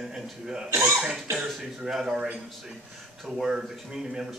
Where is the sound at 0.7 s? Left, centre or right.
Right.